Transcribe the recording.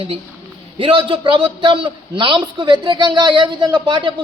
ఈరోజు ప్రభుత్వం నామ్స్కు వ్యతిరేకంగా ఏ విధంగా పాఠ్య